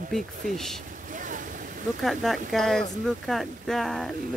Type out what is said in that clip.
Big fish. Look at that, guys. Look at that.